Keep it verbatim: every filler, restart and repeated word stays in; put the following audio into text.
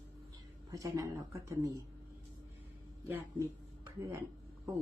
เพราะฉะนั้นเราก็จะมี ญาติมิตรเพื่อน